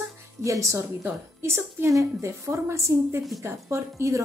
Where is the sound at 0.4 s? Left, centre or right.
Right.